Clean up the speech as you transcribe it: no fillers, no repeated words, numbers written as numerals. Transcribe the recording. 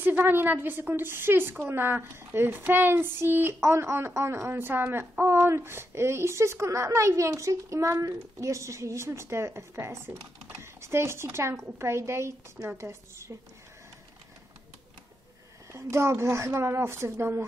Wpisywanie na 2 sekundy, wszystko na fancy, on, on, on, on, same on i wszystko na największych i mam jeszcze 64 FPS-y. 40 chunk update, no to jest 3. Dobra, chyba mam owce w domu.